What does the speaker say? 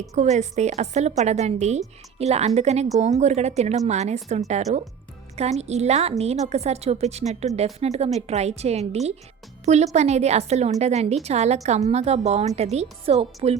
ఎక్కువ వేస్తే అస్సలు పడదండి. ఇలా అందుకనే గోంగూర కూడా తినడం మానేస్తుంటారు. కానీ ఇలా నేను ఒకసారి చూపించినట్టు డెఫినెట్గా మీరు ట్రై చేయండి. పులుపు అనేది అస్సలు ఉండదండి, చాలా కమ్మగా బాగుంటుంది. సో పులుపు.